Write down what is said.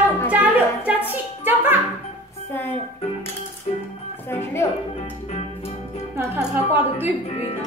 5加6加7加8， 36。那看他挂的对不对呢？